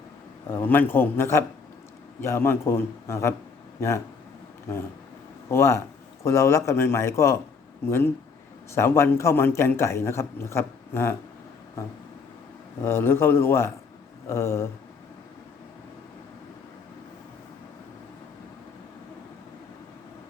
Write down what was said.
มั่นคงนะครับ ยาวมั่นคงนะครับนะ เพราะว่าคนเรารักกันใหม่ ๆ ก็เหมือน3 วันข้าวมันแกงไก่นะครับนะครับนะฮะ หรือเขาเรียกว่า